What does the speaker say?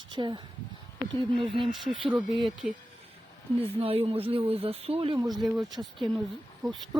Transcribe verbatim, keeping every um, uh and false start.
Ще потрібно з ним щось робити. Не знаю, можливо, засолю, можливо, частину.